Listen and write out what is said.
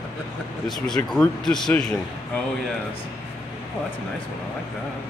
This was a group decision. Oh, yes. Oh, that's a nice one. I like that.